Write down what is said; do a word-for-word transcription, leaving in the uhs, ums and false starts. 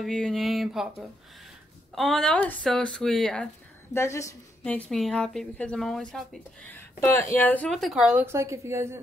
You, Nene and Papa. Oh, that was so sweet. I, that just makes me happy because I'm always happy. But yeah, this is what the car looks like if you guys didn't.